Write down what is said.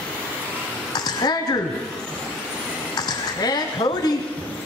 Andrew. And Cody.